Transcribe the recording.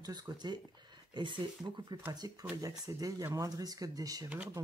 De ce côté. Et c'est beaucoup plus pratique pour y accéder. Il y a moins de risque de déchirure. Donc